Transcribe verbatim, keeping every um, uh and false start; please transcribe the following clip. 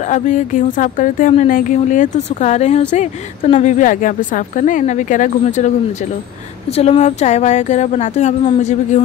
अभी ये गेहूँ साफ़ कर रहे थे, हमने नए गेहूँ लिए तो सुखा रहे हैं उसे। तो नवी भी आ गया यहाँ पे साफ़ करने। नवी कह रहा है घूमने चलो घूमने चलो। तो चलो मैं अब चाय वाय वगैरह बनाती हूँ। यहाँ पे मम्मी जी भी गेहूँ।